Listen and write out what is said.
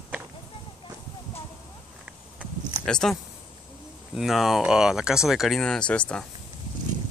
¿Esta? No, la casa de Karina es esta.